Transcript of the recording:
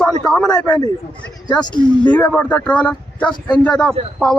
అది common అయిపోయింది. Just leave about the troller, just enjoy the power.